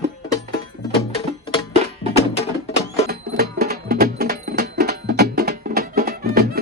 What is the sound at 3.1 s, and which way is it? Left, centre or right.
Music, right.